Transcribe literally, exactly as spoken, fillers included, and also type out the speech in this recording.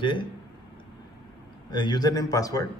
म्हणजे user name, password.